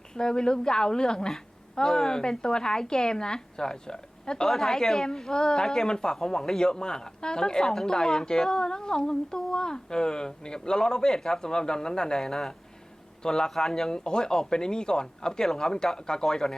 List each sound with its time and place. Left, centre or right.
0.1 s a man's voice: centre